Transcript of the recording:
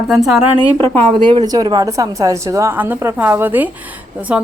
സാറാണ് ഈ പ്രഭാവതിയെ വിളിച്ച് ഒരുപാട് സംസാരിച്ചത്. അന്ന് പ്രഭാവതി